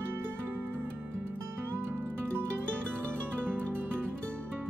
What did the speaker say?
(no speech)